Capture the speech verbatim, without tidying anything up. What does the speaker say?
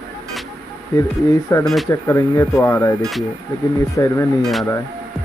फिर इस साइड में चेक करेंगे तो आ रहा है देखिए, लेकिन इस साइड में नहीं आ रहा है।